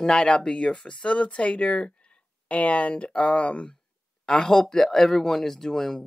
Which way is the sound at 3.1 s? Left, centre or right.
Left.